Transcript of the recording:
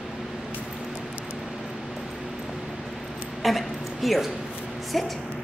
Emmett, here. Sit.